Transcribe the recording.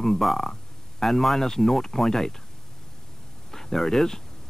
Bar and minus 0.8. There it is.